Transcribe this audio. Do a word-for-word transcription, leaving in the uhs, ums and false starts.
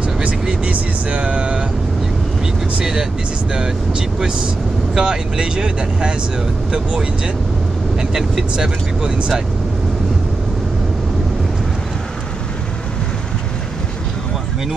So basically this is uh, you, we could say that this is the cheapest car in Malaysia that has a turbo engine and can fit seven people inside. Manual.